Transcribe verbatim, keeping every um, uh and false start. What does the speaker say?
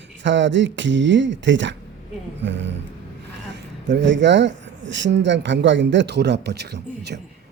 사지, 귀, 대장. 음. 그다음에 여기가 신장 방광인데 덜 아파 지금 이제.